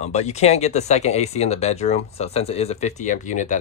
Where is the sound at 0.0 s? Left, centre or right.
Left.